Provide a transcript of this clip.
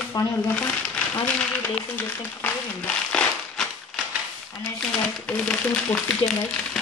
പണി കൊടുക്കാം. അപ്പം ആദ്യം നമുക്ക് ലേസും ജസ്റ്റ് കീറുന്നുണ്ട്. അതിനുശേഷം ഗൈസ്, ഇത് ജസ്റ്റ് ഒന്ന് പൊട്ടിക്കാൻ ഗൈസ്.